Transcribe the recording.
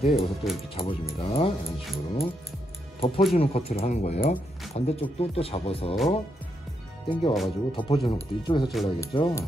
여기서 또 이렇게 잡아줍니다. 이런 식으로 덮어주는 커트를 하는 거예요. 반대쪽도 또 잡아서 당겨 와가지고 덮어주는 것도 이쪽에서 잘라야겠죠.